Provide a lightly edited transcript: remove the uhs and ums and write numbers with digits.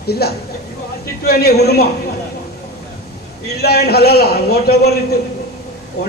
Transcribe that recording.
ಇಲ್ಲ. You ask it to any ulama, Illa and Halala, whatever it is.